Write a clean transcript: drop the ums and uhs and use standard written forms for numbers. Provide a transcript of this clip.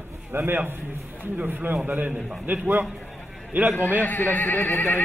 La mère, Fille de Fleur d'Alène, est par Network. Et la grand-mère, c'est la célèbre au carré.